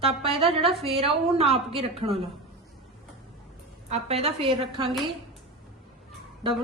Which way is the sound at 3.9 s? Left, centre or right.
Centre.